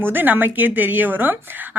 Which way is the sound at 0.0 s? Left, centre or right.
Right.